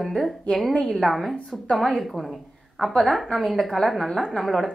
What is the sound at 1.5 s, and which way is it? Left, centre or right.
Speech, centre.